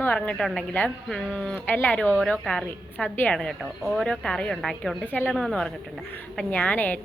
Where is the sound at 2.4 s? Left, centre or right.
Centre.